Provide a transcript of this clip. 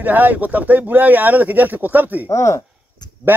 Hay ku tabtay buraagi aanada ka jarti ku tabti.